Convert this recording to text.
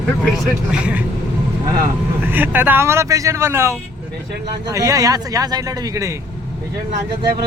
आता आम्हाला पेशंट बनव. पेशंट. या साईडला ठेव इकडे. पेशंट लांजात.